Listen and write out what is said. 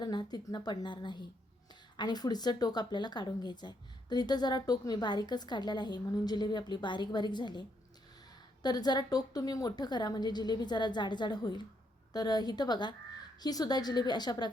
ना तिथनं पडणार नाही. आणि पुढचं टोक आपल्याला काढून घ्यायचं आहे. तर इथं जरा टोक मी बारीकच काढलेलं आहे म्हणून जिलेबी आपली बारीक बारीक झाली. तर जरा टोक तुम्ही मोठं करा म्हणजे जिलेबी जरा जाड जाड होईल. तर इथं बघा, ही सुद्धा जिलेबी अशा प्रकारे.